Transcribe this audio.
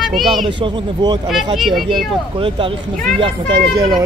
כל כך הרבה 300 נבואות על אחד שיגיע לפה, כולל תאריך מדויק מתי הוא יגיע לעולם.